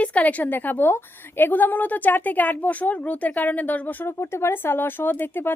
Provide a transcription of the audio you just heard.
Collection দেখাবো। এগুলো মূলত 4 থেকে 8 বছর, গ্রোথের কারণে 10 বছরও পড়তে পারে। সালোয়ার সহ দেখতে পাচ্ছেন।